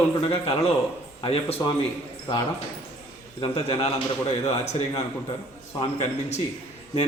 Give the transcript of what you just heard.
ఉంటుండగా కలలో అయ్యప్ప స్వామి రావడం, ఇదంతా జనాలందరూ కూడా ఏదో ఆశ్చర్యంగా అనుకుంటారు. స్వామి కనిపించి నేను